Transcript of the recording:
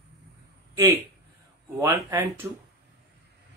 A. 1 and 2.